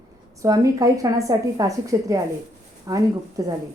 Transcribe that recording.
स्वामी काही क्षणासाठी काशीक्षेत्री आले आणि गुप्त झाले.